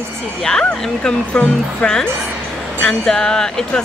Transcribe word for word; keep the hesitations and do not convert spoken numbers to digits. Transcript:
Sylvia. I'm come from France, and uh, it was.